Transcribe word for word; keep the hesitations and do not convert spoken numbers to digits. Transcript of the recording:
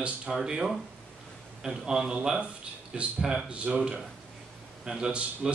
Tardio, and on the left is Pat Zoda. And let's listen.